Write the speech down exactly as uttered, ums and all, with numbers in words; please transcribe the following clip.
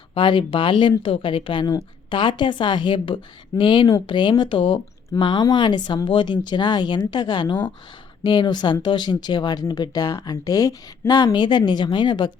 వారి బాల్యంతో గడిపాను. తాత్యా సాహెబ్ నేను ప్రేమతో మామ అని సంబోధించినా ఎంతగానో నేను సంతోషించేవాడిని బిడ్డ. అంటే నా మీద నిజమైన భక్తి.